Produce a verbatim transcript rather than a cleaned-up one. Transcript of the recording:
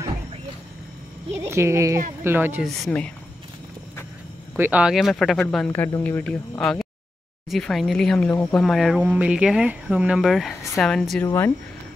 के लॉजेस में। कोई आ गया, मैं फटाफट बंद कर दूंगी वीडियो। आ गया जी, फाइनली हम लोगों को हमारा रूम मिल गया है, room number seven zero one।